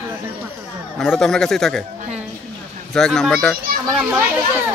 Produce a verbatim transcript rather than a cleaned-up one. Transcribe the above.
নাম্বারটা তো আপনার কাছেই থাকে? হ্যাঁ। যাক, নাম্বারটা আমার আম্মার কাছে।